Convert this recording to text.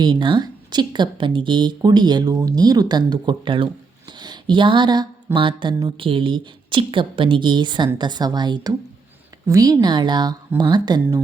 ವೀಣಾ ಚಿಕ್ಕಪ್ಪನಿಗೆ ಕುಡಿಯಲು ನೀರು ತಂದುಕೊಟ್ಟಳು. ಯಾರ ಮಾತನ್ನು ಕೇಳಿ ಚಿಕ್ಕಪ್ಪನಿಗೆ ಸಂತಸವಾಯಿತು? ವೀಣಾಳ ಮಾತನ್ನು.